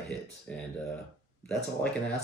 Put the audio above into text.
Hit, and that's all I can ask.